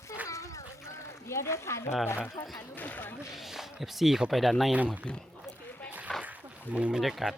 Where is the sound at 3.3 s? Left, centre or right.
Centre.